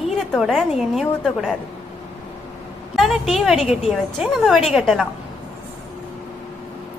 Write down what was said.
ஈரத்தோட அந்த எண்ணெயை ஊற்றக்கூடாது. டீ வடிகட்டியை வச்சு நம்ம வடிகட்டலாம்.